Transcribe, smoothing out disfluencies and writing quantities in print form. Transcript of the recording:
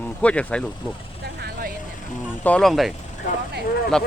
ขั้วจากใสลูก จังหา101เนี่ย ต่อรองได้ ต่อรองได้ รับ